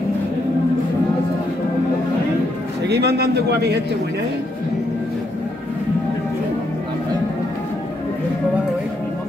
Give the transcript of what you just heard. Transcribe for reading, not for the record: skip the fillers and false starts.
Seguimos andando igual, mi gente buena, ¿eh?